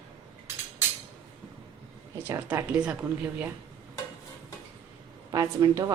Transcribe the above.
याच्यावर ताटली झाकून घेऊया. 5 मिनटं.